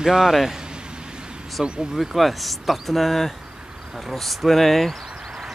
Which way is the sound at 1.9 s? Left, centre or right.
Centre.